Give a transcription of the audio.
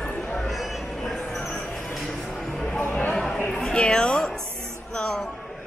Cute little.